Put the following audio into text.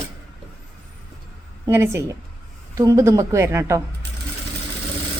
ഇങ്ങനെ ചെയ്യാം. തുമ്പ് തുമ്പക്ക് വരണം കേട്ടോ.